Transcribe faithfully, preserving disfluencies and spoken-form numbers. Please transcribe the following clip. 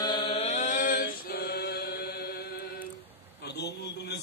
Ca Domnul Dumnezeu.